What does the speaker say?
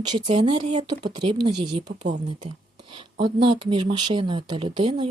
Закінчується енергія, то потрібно її поповнити. Однак між машиною та людиною.